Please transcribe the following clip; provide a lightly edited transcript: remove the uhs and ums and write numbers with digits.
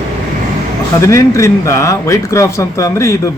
18ರಿಂದ white crops ಅಂತ ಅಂದರೆ ಇದು.